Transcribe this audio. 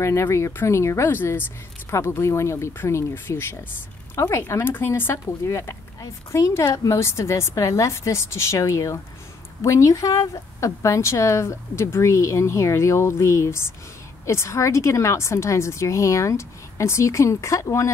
Whenever you're pruning your roses, it's probably when you'll be pruning your fuchsias. All right, I'm going to clean this up. We'll be right back. I've cleaned up most of this, but I left this to show you. When you have a bunch of debris in here, the old leaves, it's hard to get them out sometimes with your hand. And so you can cut one